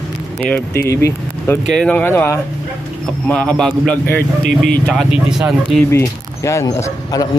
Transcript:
Ni Earth TV. Load kayo ng ano ah, mga kabago vlog, Earth TV, tsaka Titisan TV. Yan, anak.